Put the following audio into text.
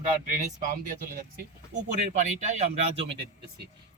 আমরা drainage pump দিয়ে চলে যাচ্ছি, উপরের পানিটাই আমরা জমিতে দিতেছি।